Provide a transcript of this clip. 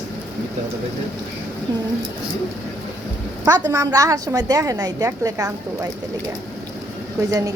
মিথ্যা কথা কইছে। ফাতেমা আমরা আহার সময় দেখে নাই, দেখলে কান্ত আইতে লেগে কই জানি।